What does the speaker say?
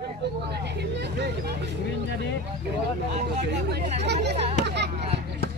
Green jadi.